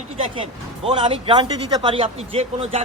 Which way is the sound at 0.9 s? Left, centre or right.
Centre.